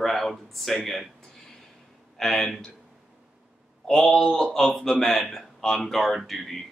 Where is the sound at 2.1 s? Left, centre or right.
Centre.